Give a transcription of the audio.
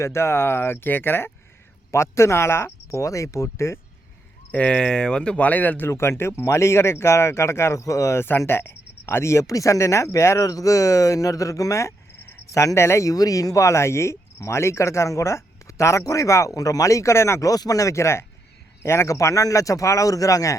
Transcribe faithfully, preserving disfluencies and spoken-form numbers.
அதான் கேட்குறேன். பத்து நாளாக போதையை போட்டு வந்து வலைதளத்தில் உட்காந்துட்டு மளிகை கடை க கடைக்கார சண்டை. அது எப்படி சண்டைனா, வேற ஒருத்தருக்கு இன்னொருத்தருக்குமே சண்டையில் இவர் இன்வால்வ் ஆகி மளிகை கடைக்காரங்க கூட தரக்குறைவா, உன்ற மளிகை கடையை நான் க்ளோஸ் பண்ண வைக்கிறேன், எனக்கு பன்னெண்டு லட்சம் ஃபாலோவர் இருக்கிறாங்க.